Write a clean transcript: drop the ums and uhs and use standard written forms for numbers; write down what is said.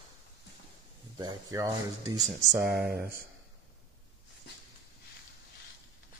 The backyard is decent size.